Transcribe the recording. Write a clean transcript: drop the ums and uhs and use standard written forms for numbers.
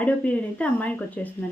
Opinion అయితే అమ్మాయికి వచ్చేస్తుంది.